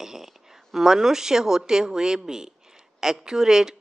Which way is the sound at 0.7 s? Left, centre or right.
Centre.